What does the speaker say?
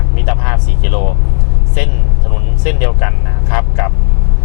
มิตรภาพ 4 กิโล เส้นถนนเส้นเดียวกันนะครับกับ